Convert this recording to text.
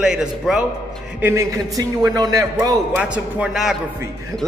Bro. And then continuing on that road, watching pornography.